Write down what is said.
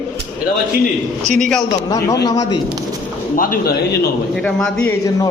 এটা ভাই চিনি। চিনি কালদম না? নর না মাদি? মাদি ওটা, এই যে নর ভাই। এটা মাদি, এই যে নর।